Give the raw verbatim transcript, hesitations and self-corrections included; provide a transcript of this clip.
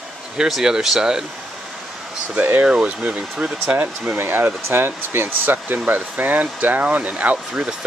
So here's the other side. So the air was moving through the tent, it's moving out of the tent, it's being sucked in by the fan, down and out through the